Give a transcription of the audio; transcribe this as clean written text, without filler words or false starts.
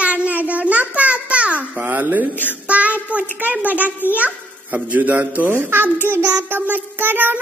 जाने दो ना पापा। पाल पाल पोस कर बड़ा किया, अब जुदा तो मत करो।